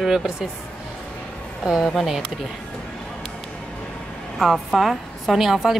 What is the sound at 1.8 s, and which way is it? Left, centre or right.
Speech, centre.